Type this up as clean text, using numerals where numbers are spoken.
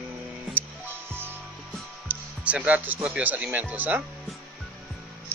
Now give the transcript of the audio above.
Sembrar tus propios alimentos, ¿ah?